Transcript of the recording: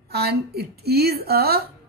And it is a